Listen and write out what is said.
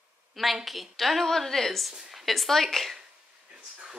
Manky. Don't know what it is. It's like... It's